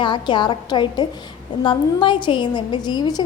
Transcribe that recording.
ആ ക്യാരക്ടറായിട്ട് നന്നായി ചെയ്യുന്നുണ്ട്, ജീവിച്ച്.